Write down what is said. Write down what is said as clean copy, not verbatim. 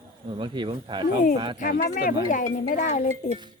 บางทีผมถ่ายท้องฟ้า คำว่าแม่ผู้ใหญ่นี่ไม่ได้เลยติด